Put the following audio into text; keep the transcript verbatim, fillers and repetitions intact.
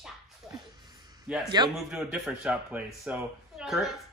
Yep. Yes, they moved to a different shop place. So Kurt.